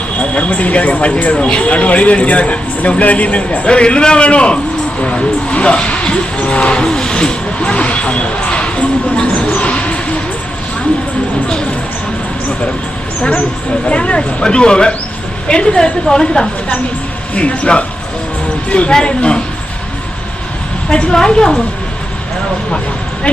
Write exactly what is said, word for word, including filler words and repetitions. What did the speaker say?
நடுமத்தி நிற்காங்க, மடிச்சு நடு வழியில நிற்காங்க. இல்லை, உள்ள வெளியே நிற்காங்க. வேற என்னதான் வேணும்? இந்தா. வச்சுக்கோங்க. எடுத்துக்க, எடுத்துக்கோ, உனக்கு தான் தம்பி. ம், இந்தா. வேற என்ன? வச்சுக்கோ, வாங்கிக்கோ.